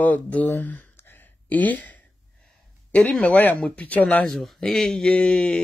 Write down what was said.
Eri mẹ wa ya mu picture na yọ. Eye.